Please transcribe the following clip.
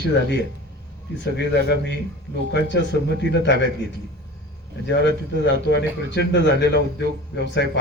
झाली आहे ती सगळी जागा मी लोकांच्या संमतीनं ताब्यात घेतली. ज्यावेळेला तिथं जातो आणि प्रचंड झालेला उद्योग व्यवसाय.